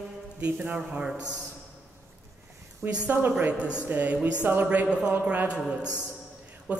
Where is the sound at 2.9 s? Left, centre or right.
Right.